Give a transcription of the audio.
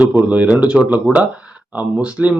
హిందూపూర్లో ఈ రెండు చోట్ల కూడా ముస్లిం.